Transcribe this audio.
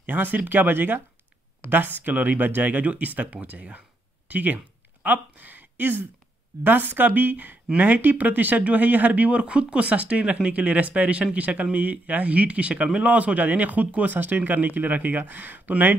यहाँ सिर्फ क्या बचेगा, 10 कैलोरी बच जाएगा जो इस तक पहुंचेगा, ठीक है। अब इस 10 का भी 90% जो है ये हर्बीवोर खुद को सस्टेन रखने के लिए रेस्पिरेशन की शक्ल में या हीट की शक्ल में लॉस हो जाता है, यानी खुद को सस्टेन करने के लिए रखेगा। तो 90।